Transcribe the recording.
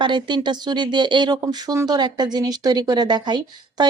আর এই তিনটা চুড়ি দিয়ে এইরকম সুন্দর একটা জিনিস তৈরি করে দেখাই। তো।